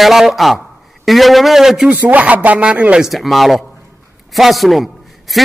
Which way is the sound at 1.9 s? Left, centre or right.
Right.